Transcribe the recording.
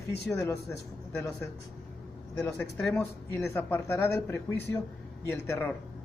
De los extremos y les apartará del prejuicio y el terror.